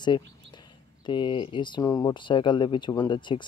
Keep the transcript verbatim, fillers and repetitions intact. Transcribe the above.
ते इस नूं मोटरसाइकिल दे पिच्छों बंदा छिक।